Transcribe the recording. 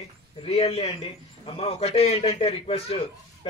Really అండి. అమ్మ ఒకటే ఏంటంటే రిక్వెస్ట్.